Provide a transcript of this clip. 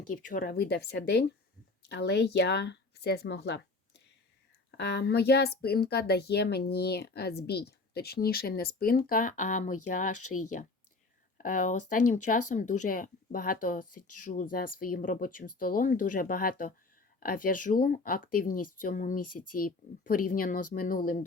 Який вчора видався день, але я все змогла. Моя спинка дає мені збій. Точніше, не спинка, а моя шия. Останнім часом дуже багато сиджу за своїм робочим столом, дуже багато в'яжу. Активність в цьому місяці порівняно з минулим.